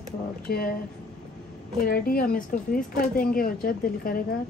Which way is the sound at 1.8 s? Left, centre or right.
Left.